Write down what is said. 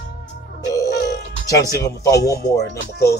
Trying to see if I'm gonna find one more and I'm gonna close.